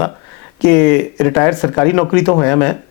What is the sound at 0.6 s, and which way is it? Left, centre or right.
Speech, centre.